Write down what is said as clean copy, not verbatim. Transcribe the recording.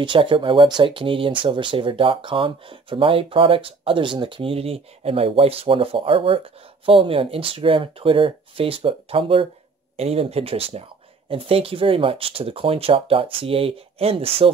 You check out my website, canadiansilversaver.com, for my products, others in the community, and my wife's wonderful artwork. Follow me on Instagram, Twitter, Facebook, Tumblr, and even Pinterest now. And thank you very much to thecoinshop.ca and the